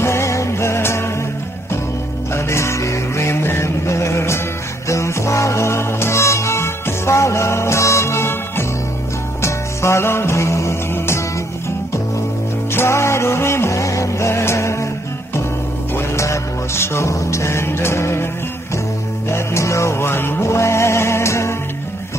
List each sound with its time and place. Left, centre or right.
0.0 s music: left
2.3 s music: left
12.7 s music: left
15.9 s music: left
19.2 s music: left